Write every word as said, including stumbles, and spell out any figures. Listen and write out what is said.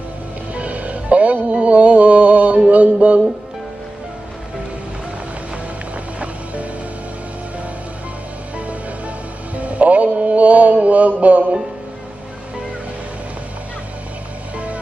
Allahu Akbar. Allahu Akbar.